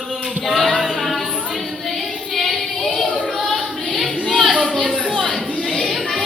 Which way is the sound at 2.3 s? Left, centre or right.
Centre.